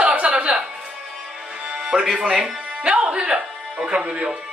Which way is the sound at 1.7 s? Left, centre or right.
Right.